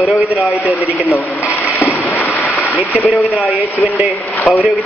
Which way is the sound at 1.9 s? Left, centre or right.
Left.